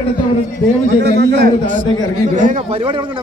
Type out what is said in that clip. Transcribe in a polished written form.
ദയവ് ചെയ്ത് എല്ലാവരും താഴത്തേക്ക് ഇറങ്ങിക്കണം. പരിപാടി.